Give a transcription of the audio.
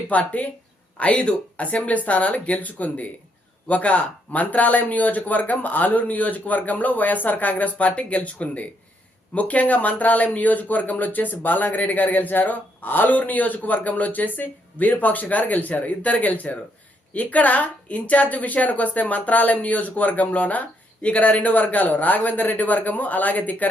Party 5 assembly స్థానాలు గెలుచుకుంది. ఒక మంత్రాలయం నియోజకవర్గం, ఆలూరు నియోజకవర్గంలో వైఎస్ఆర్ కాంగ్రెస్ పార్టీ గెలుచుకుంది. ముఖ్యంగా మంత్రాలయం నియోజకవర్గంలో వచ్చేసి బాలనాగిరెడ్డి గారు గెలిచారు. ఆలూరు నియోజకవర్గంలో వచ్చేసి విరూపాక్ష గారు గెలిచారు. ఇద్దరు గెలిచారు. ఇక్కడ ఇన్ఛార్జ్ విషయానికి వస్తే మంత్రాలయం నియోజకవర్గంలోన ఇక్కడ రెండు వర్గాలు, రాఘవేంద్ర రెడ్డి వర్గము అలాగే తిక్క.